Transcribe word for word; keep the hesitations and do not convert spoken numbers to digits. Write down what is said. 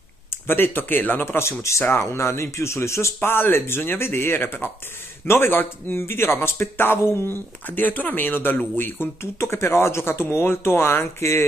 Va detto che l'anno prossimo ci sarà un anno in più sulle sue spalle, bisogna vedere, però nove gol, vi dirò, mi aspettavo un, addirittura meno da lui, con tutto che però ha giocato molto anche.